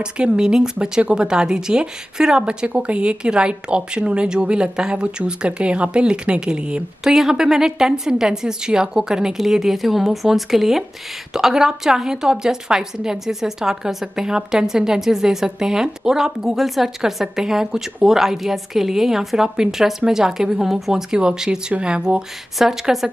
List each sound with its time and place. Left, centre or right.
0.0 s speech: right
7.1 s a woman's voice: centre
22.6 s a woman's voice: centre